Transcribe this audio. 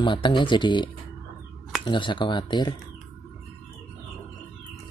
Matang ya, jadi nggak usah khawatir.